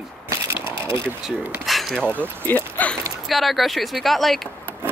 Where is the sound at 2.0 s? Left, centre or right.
Centre.